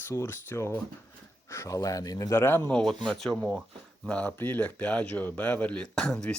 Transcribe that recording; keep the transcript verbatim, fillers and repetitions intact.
Ресурс цього шалений. Недаремно от на цьому, на Апрілях, Піаджо, Беверлі.